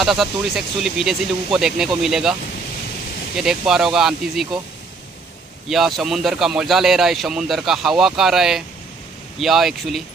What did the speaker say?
ज़्यादा सा tourist actually विदेशी लोगों को देखने को मिलेगा। ये देख पा रहा होगा आंटी जी को, यह समुंदर का मज़ा ले रहा है, समुंदर का हवा खा रहा है। यह एक्चुअली।